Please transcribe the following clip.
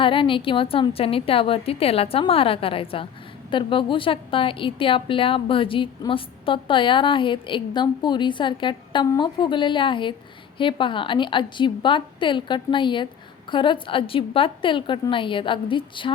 झाऱ्याने किंवा चमच्याने त्यावरती तेलाचा मारा करायचा. तर बघू शकता इथे आपल्या भजी मस्त तयार आहेत, एकदम पुरीसारख्या टम्म फुगलेल्या आहेत. हे पहा, आणि अजिबात तेलकट नाही आहेत, खरंच अजिबात तेलकट नाही आहेत, अगदी छान.